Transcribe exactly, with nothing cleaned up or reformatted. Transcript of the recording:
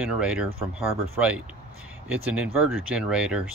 Generator from Harbor Freight. It's an inverter generator.